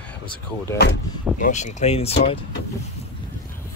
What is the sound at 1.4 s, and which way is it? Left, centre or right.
Speech, left.